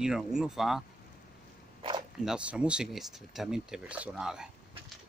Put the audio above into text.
Uno fa, la nostra musica è strettamente personale.